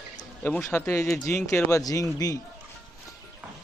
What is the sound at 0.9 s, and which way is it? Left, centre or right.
A man's voice, left.